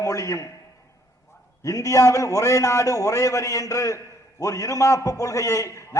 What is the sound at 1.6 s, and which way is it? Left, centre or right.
A man's voice, left.